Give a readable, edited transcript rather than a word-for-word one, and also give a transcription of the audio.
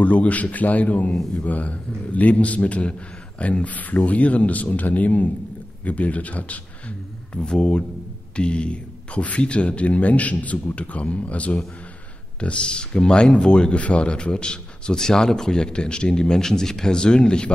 Ökologische Kleidung, über Lebensmittel ein florierendes Unternehmen gebildet hat, wo die Profite den Menschen zugutekommen, also das Gemeinwohl gefördert wird, soziale Projekte entstehen, die Menschen sich persönlich